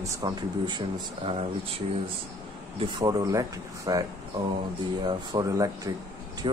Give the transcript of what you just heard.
Contributions, which is the photoelectric effect or the photoelectric.